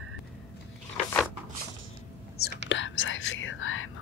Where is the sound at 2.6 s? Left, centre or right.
Left.